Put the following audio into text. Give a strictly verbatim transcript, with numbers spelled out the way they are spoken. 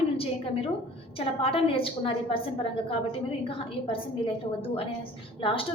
నుంచి ఇంకా మీరు చాలా పాఠాలు నేర్చుకున్నారు ఈ పర్సన్ పరంగా. కాబట్టి మీరు ఇంకా ఈ పర్సన్ మీ లైఫ్లో వద్దు అనే లాస్ట్.